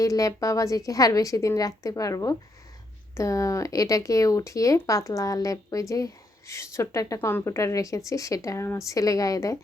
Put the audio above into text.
ল্যাপ বাবাজিকে আর বেশি দিন রাখতে পারবো। তো এটাকে উঠিয়ে পাতলা ল্যাপ, ওই যে ছোট্ট একটা কম্পিউটার রেখেছি, সেটা আমার ছেলে গায়ে দেয়।